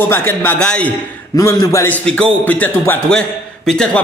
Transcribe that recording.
Yon pakèt bagay, nou menm nou pral esplike w, petèt ou pa t wè, petèt w ap.